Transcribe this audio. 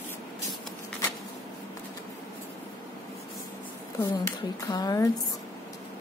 Pulling three cards.